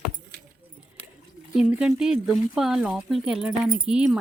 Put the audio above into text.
ఎందుకంటే దుంప లోపలికి వెళ్ళడానికి.